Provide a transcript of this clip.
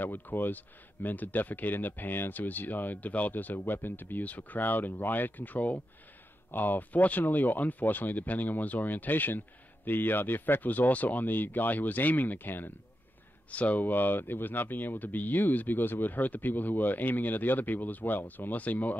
That would cause men to defecate in their pants. It was developed as a weapon to be used for crowd and riot control. Fortunately or unfortunately, depending on one's orientation, the effect was also on the guy who was aiming the cannon. So it was not being able to be used because it would hurt the people who were aiming it at the other people as well. So unless they